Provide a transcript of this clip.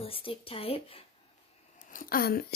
Realistic type.